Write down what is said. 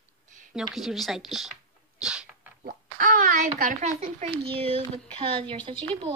No, because you're just like, Well, I've got a present for you because you're such a good boy.